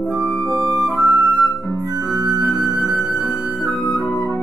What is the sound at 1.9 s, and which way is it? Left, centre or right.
Organ, right.